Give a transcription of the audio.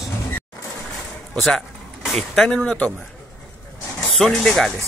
O sea, están en una toma, son ilegales.